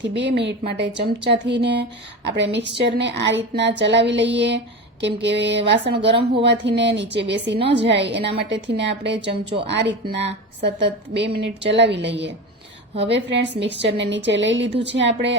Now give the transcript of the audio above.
2 minute માટે ચમચાથીને આપણે મિક્સચરને આ રીતના ચલાવી લઈએ, કેમ કે વાસણ ગરમ હોવાથીને નીચે બેસી ન જાય એના માટેથીને આપણે ચમચો આ રીતના સતત 2 મિનિટ ચલાવી લઈએ. હવે ફ્રેન્ડ્સ, મિક્સચરને નીચે લઈ લીધું છે આપણે.